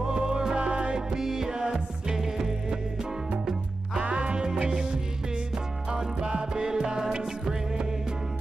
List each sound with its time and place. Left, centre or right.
0.0 s music: centre
4.0 s music: right